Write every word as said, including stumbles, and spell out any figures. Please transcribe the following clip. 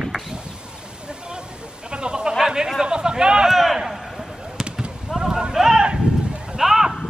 זה אותו שחקן, מני, זה אותו שחקן! ענק!